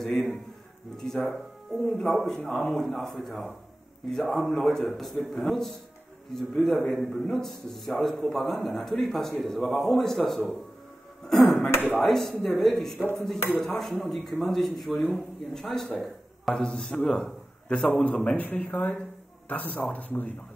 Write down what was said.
Sehen, mit dieser unglaublichen Armut in Afrika, diese armen Leute, das wird benutzt, diese Bilder werden benutzt, das ist ja alles Propaganda, natürlich passiert das, aber warum ist das so? Ich meine, die Reichsten der Welt, die stopfen sich ihre Taschen und die kümmern sich, Entschuldigung, ihren Scheißdreck. Das ist irre. Das ist aber unsere Menschlichkeit, das ist auch, das muss ich noch.